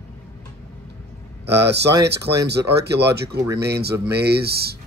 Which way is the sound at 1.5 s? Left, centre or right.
Right.